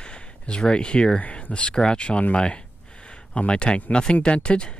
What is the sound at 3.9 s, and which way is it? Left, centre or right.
Speech, centre.